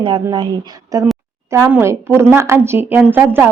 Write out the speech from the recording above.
येणार नाही. तर त्यामुळे पूर्णा आजी यांचा.